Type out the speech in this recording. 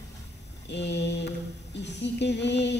Y sí quedé.